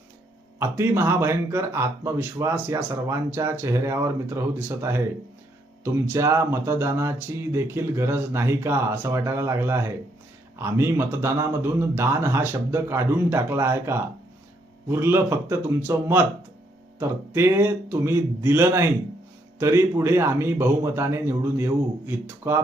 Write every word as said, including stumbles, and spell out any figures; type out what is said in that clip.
अतिमहाभयंकर आत्मविश्वास या सर्वांच्या चेहऱ्यावर मित्रहो दिसत आहे. तुमच्या मतदानाची देखील गरज नाही का असं वाटायला लागलं आहे. आम्ही मतदानामधून दान हा शब्द काढून टाकला आहे का? उरलं फक्त तुमचं मत, तर ते तुम्ही दिलं नाही तरी पुढे आम्ही बहुमताने निवडून येऊ, इतका.